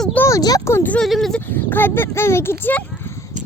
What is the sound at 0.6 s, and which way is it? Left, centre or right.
Speech, left.